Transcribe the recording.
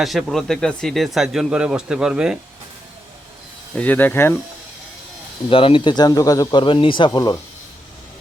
সে প্রত্যেকটা সিটে চারজন করে বসতে পারবে। এই যে দেখেন, যারা নিতে চান যোগাযোগ করবেন। নিচা ফ্লোর।